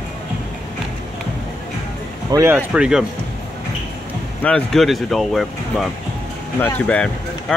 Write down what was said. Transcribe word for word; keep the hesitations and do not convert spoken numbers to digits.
Oh yeah, it's pretty good. Not as good as a Dole Whip, but not too bad. All